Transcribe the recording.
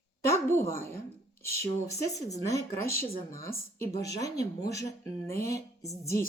Так буває, що Всесвіт знає краще за нас і бажання може не здійснюватися.